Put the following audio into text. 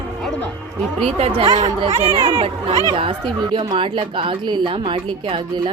ವಿಪರೀತ ಜನ ಅಂದರೆ ಜನ. ಬಟ್ ನಾನು ಜಾಸ್ತಿ ವಿಡಿಯೋ ಮಾಡ್ಲಿಕ್ಕೆ ಆಗಲಿಲ್ಲ.